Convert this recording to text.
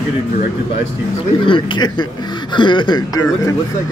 Getting directed by Steven Spielberg. What's that?